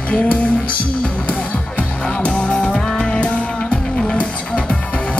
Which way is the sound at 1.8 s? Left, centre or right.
Centre.